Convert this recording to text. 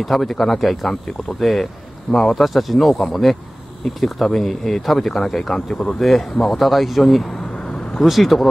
食べていかなきゃいかんということで、まあ私たち農家もね、生きていくために、食べていかなきゃいかんということで、まあお互い非常に苦しいところ。